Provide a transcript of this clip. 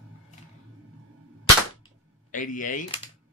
88.